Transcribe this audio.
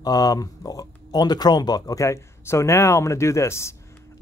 On the Chromebook, okay? So now I'm going to do this.